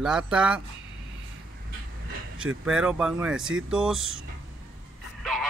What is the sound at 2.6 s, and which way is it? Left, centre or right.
Speech, centre.